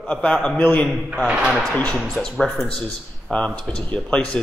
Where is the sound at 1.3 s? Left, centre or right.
Centre.